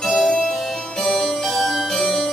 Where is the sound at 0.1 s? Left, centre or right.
Centre.